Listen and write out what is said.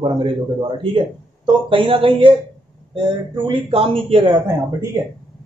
अंग्रेजों के द्वारा, ठीक है। तो कहीं ना कहीं ये ट्रूली काम नहीं किया गया था यहाँ पे, ठीक है।